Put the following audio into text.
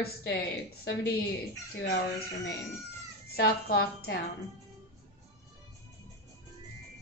First aid, 72 hours remain. South Clock Town.